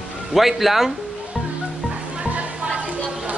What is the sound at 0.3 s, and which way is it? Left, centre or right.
Speech, centre.